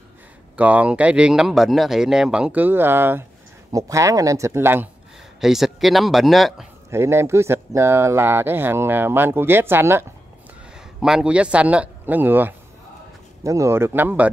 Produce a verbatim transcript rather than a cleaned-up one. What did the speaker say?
Còn cái riêng nấm bệnh á, thì anh em vẫn cứ một tháng anh em xịt một lần. Thì xịt cái nấm bệnh á thì anh em cứ xịt là cái hàng Mancozeb xanh á, Mancozeb xanh á, nó ngừa, nó ngừa được nấm bệnh.